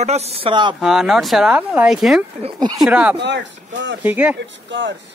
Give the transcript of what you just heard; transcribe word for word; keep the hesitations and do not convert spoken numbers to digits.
शराब। हाँ, नॉट शराब, लाइक हिम शराब, ठीक है।